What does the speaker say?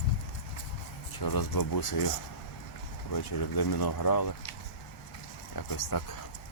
Вчора з бабусею ввечері в доміно грали. Якось так.